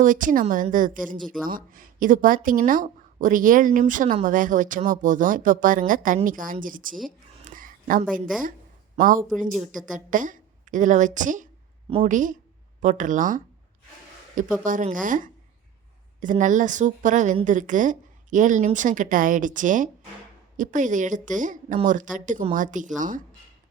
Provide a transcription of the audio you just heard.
வச்சு நம்ம வந்து தெரிஞ்சுக்கலாம். இது பார்த்திங்கன்னா ஒரு 7 நிமிஷம் நம்ம வேக வச்சோமா போதும். இப்போ பாருங்கள், தண்ணி காஞ்சிருச்சு. நம்ம இந்த மாவு பிழிஞ்சு விட்ட தட்டை இதில் வச்சு மூடி போட்டுடலாம். இப்போ பாருங்கள், இது நல்லா சூப்பராக வெந்திருக்கு. 7 நிமிஷம் கிட்ட ஆயிடுச்சு. இப்போ இதை எடுத்து நம்ம ஒரு தட்டுக்கு மாற்றிக்கலாம்.